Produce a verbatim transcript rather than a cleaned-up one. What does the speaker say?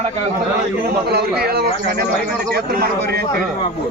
ಅವ್ರಿಗೆ ಹೇಳ್ಬೇಕು, ಮನೇಲಿ ಎತ್ತರ ಮಾಡ್ಬರ್ರಿ ಅಂತ ಹೇಳಿ.